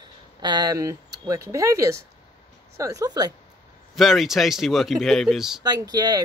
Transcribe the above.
Working behaviours. So it's lovely. Very tasty working behaviours. Thank you.